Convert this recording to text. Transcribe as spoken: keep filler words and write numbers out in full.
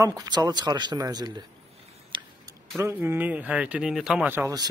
Tam kupçalı çıxarışlı mənzildir. Bura ümumi həyətini indi tam ətraflı sizə.